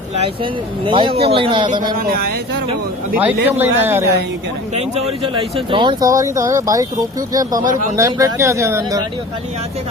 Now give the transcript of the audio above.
Licence નહીં. Bike કેમ લઈને આયા તમે એમ કહો? આए सर, वो अभी બાઈક કેમ લઈને આયા રહ્યા? ત્રણ સવારી છે, લાયસન્સ. ત્રણ સવારી તો હવે બાઈક રોક્યું કેમ? તમારું નેમ પ્લેટ ક્યાં છે એની અંદર? गाड़ी खाली यहाँ से।